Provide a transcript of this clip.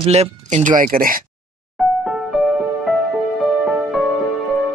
लेब, enjoy करें।